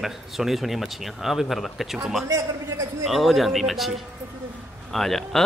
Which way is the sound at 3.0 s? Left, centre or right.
Centre.